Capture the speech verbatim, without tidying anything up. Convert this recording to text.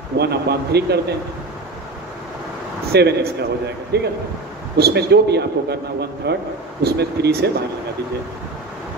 One upon three कर दें, seven x का हो जाएगा, ठीक है। उसमें जो भी आपको करना वन थर्ड, उसमें थ्री से बाहर लगा दीजिए।